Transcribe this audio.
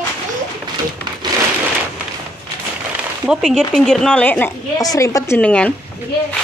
Engko pinggir-pinggirno, Lek, nek keserimpet jenengan. Nggih.